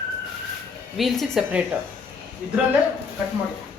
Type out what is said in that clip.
ವೀಲ್ಸಿಗೆ separate. ಇದರಲ್ಲೇ cut ಮಾಡಿ.